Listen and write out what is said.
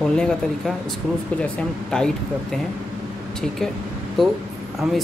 खोलने का तरीका, स्क्रूज को जैसे हम टाइट करते हैं, ठीक है, तो हम।